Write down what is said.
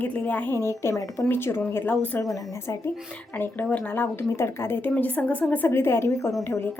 घेतलेली आहे आणि एक टोमॅटो पण मी चिरून घेतला उसळ बनवण्यासाठी. आणि इकडं वरणाला अगोदर मी तडका देते, म्हणजे संग संग सगळी तयारी मी करून ठेवली.